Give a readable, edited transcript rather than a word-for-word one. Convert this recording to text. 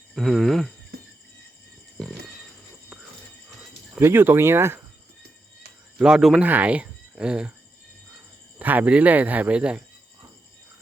อื้อหือ เดี๋ยวอยู่ตรงนี้นะ รอดูมันหาย เออ ถ่ายไปเรื่อยๆถ่ายไปเรื่อย